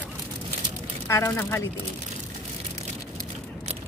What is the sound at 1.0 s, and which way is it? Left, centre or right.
Speech, left.